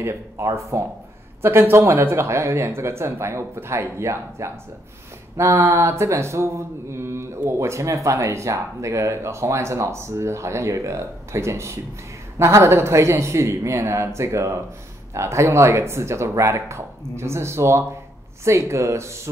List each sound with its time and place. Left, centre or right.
0.0 s speech: right